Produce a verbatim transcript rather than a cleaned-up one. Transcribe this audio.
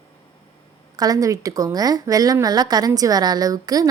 கலந்து விட்டுக்கோங்க. வெல்லம் நல்லா கரைஞ்சி வர அளவுக்கு.